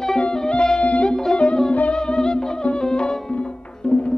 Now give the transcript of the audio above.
(no speech)